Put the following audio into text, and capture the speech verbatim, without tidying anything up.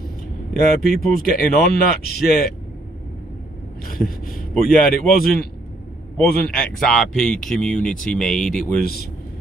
Yeah, people's getting on that shit. But yeah, it wasn't wasn't X R P community made. It was.